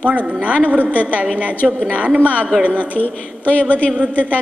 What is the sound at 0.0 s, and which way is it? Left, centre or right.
A woman's voice, right.